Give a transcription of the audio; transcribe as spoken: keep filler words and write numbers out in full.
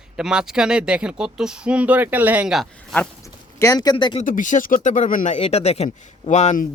এটা মাঝখানে দেখেন কত সুন্দর একটা লেহেঙ্গা। আর can can দেখলে তো বিশ্বাস করতে পারবেন না। এটা দেখেন, ওয়ান।